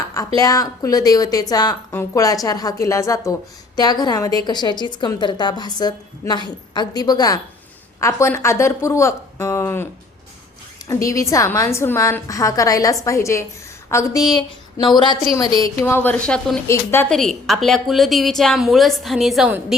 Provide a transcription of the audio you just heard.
आपल्या कुलदेवतेचा कुळाचार हा केला जातो त्या घरामध्ये कशाचीच कमतरता भासत नाही. अगदी बघा, आपण आदरपूर्वक देवीचा मानसन्मान हा करायलाच पाहिजे. अगदी नवरात्रीमध्ये किंवा वर्षातून एकदा तरी आपल्या कुलदेवीच्या मूळस्थानी जाऊन.